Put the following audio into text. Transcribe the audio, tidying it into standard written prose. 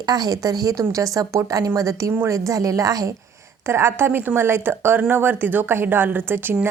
आहे. तर हे तुमच्या सपोर्ट आणि मदतीमुळेच झालेलं आहे. तर आता मी तुम्हाला इथं अर्नवरती जो काही डॉलरचं चिन्ह.